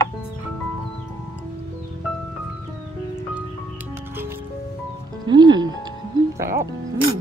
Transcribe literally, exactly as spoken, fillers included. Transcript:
Mm. Sarap. Mm.